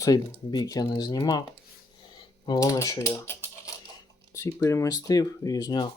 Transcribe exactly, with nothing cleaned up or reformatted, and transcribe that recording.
Цей бік я не знімав. Головне, що я ці перемістив і зняв.